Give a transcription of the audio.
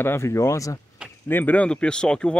Maravilhosa. Lembrando, pessoal, que o